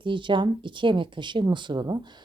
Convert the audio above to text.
Ekleyeceğim. 2 yemek kaşığı mısır unu.